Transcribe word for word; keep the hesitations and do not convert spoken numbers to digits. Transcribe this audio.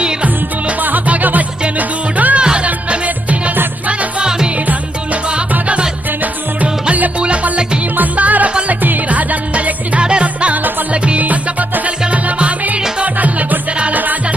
రంగులు బాపగ వచ్చెను చూడు. రాజన్న మెచ్చిన లక్ష్మణ స్వామి రంగులు బాపగ వచ్చెను చూడు. మల్లెపూల పల్లకి, మందార పల్లకి, రాజన్న ఎక్కినాడే రత్నాల పల్లకి. పచ్చ పచ్చ చిలకలల్ల మామిడి తోటల్ల గొడ్డరాల. రాజన్న.